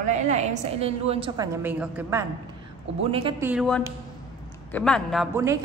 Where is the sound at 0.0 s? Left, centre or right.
Right; by 2.2 s centre.